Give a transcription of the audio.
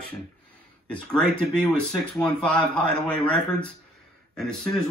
It's great to be with 615 Hideaway Records. And as soon as